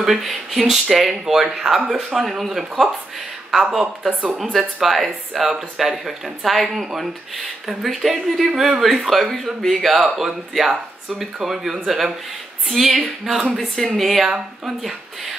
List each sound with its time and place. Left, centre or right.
0.0 s speech: centre
13.7 s speech: centre
14.3 s speech: centre